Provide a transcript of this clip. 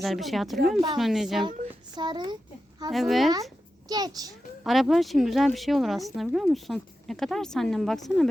Güzel bir şey hatırlıyor musun anneciğim? Sarı, hazırlan, Evet. geç. Arabalar için güzel bir şey olur aslında, biliyor musun? Ne kadar annem baksana.